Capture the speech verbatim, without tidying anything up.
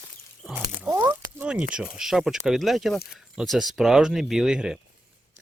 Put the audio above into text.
О, Ну нічого, шапочка відлетіла, але це справжній білий гриб.